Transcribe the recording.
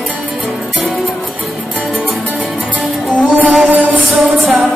Ooh, it was summertime.